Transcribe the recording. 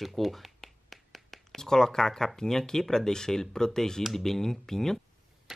Vamos colocar a capinha aqui para deixar ele protegido e bem limpinho.